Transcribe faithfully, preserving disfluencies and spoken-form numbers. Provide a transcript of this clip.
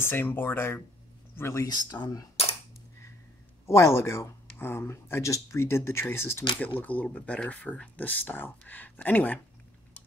Same board I released on a while ago. Um, I just redid the traces to make it look a little bit better for this style. But anyway.